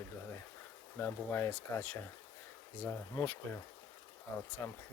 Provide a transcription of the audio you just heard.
До гри. Вона буває скаче за мушкою, а от сам.